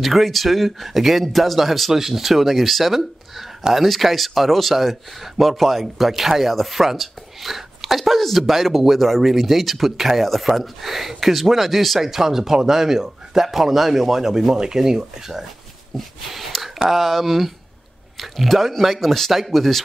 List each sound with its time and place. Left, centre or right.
0.0 s speech: centre
12.0 s speech: centre
16.6 s speech: centre